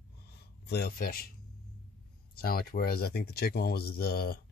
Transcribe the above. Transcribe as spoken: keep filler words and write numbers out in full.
Filet-O-Fish sandwich, whereas I think the chicken one was the